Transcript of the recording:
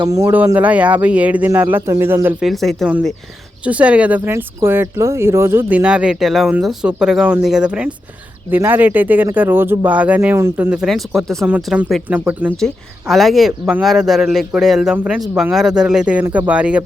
357 దినార్ల 900 feels అయితే ఉంది. చూసారు కదా ఫ్రెండ్స్, కువైట్లో ఈరోజు దినార్ రేట్ ఎలా ఉందో సూపర్గా ఉంది కదా friends. Dinar rate అయితే కనుక రోజు బాగానే ఉంటుంది ఫ్రెండ్స్, కొత్త సంవత్సరం పెట్టినప్పటి నుంచి. అలాగే బంగారు ధరలకు కూడా వెళ్దాం ఫ్రెండ్స్. బంగారు ధరలు అయితే కనుక భారీగా